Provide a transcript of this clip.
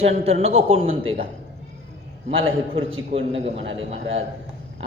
नंतर नको कोण म्हणते का मला ही खुर्ची कोण नग म्हणाले महाराज.